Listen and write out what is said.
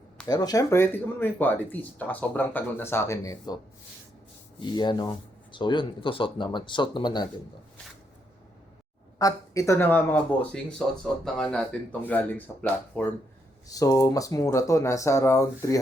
Pero syempre, tignan mo naman yung quality. Tsaka sobrang tagal na sa akin nito. Yan o. So yun, ito suot naman natin to. At ito na nga mga bossing, suot-suot na nga natin tong galing sa platform. So mas mura to, nasa around